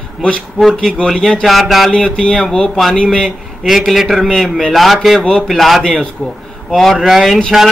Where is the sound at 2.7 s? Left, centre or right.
Centre.